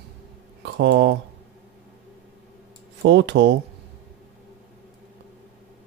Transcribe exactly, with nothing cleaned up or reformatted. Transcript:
Called photo.